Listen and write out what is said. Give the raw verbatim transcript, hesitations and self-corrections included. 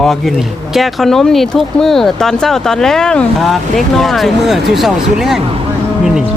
ออกอยู่นี่ แจกขนมนี่ทุกมื้อตอนเช้าตอนแลง ครับ เด็กน้อย แจกซุมื้อซุเช้าซุแลงอยู่นี่